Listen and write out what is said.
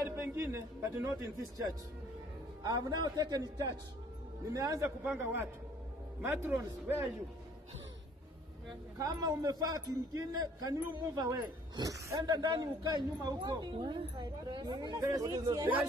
Pengine, but not in this church. I have now taken charge. Nimeanza kupanga watu. Matrons, where are you? Kama umevaa kingine, can you move away? Enda ndani ukae nyuma huko. There is